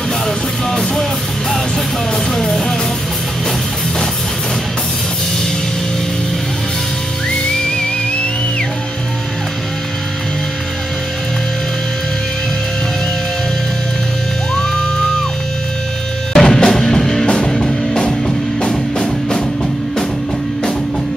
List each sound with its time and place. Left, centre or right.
0.7 s music: centre
2.3 s music: centre
14.5 s music: left
16.3 s music: centre